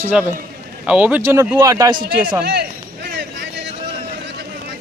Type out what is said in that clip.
যাবে। আর অভির জন্য do or die situation.